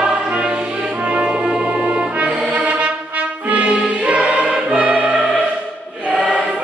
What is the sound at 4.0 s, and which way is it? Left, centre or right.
Choir, right.